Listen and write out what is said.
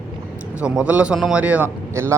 So முதல்ல சொன்ன மாதிரியே தான் எல்லா.